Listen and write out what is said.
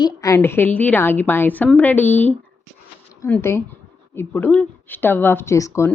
And healthy రాగి పాయసం ready. అంతే. ఇప్పుడు స్టవ్ ఆఫ్ చేసుకొని.